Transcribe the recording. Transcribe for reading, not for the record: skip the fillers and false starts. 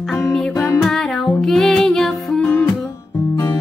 Amigo, amar alguém a fundo.